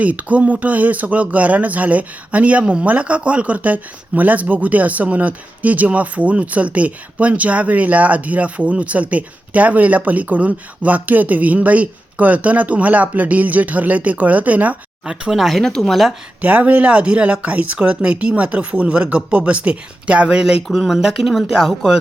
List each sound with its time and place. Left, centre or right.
0.0 s speech: right
15.0 s speech: centre
16.4 s speech: right
20.7 s speech: centre